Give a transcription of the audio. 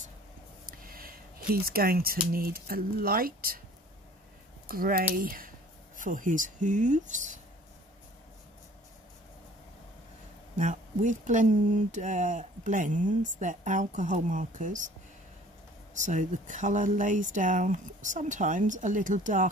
He's going to need a light grey for his hooves. Now with blends, they're alcohol markers, so the colour lays down sometimes a little darker.